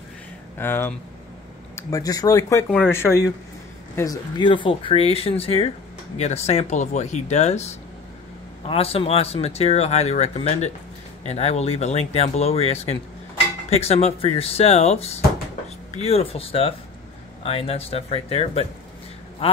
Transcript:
But just really quick, I wanted to show you his beautiful creations here. Get a sample of what he does. Awesome, awesome material. Highly recommend it. And I will leave a link down below where you guys can pick some up for yourselves. Just beautiful stuff. Eyeing that stuff right there. But